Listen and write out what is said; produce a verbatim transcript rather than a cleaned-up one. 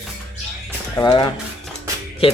હવે.